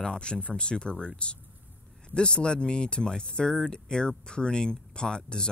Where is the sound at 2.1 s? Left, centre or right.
Centre.